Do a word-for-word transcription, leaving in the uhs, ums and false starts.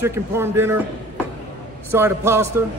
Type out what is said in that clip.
Chicken parm dinner, side of pasta.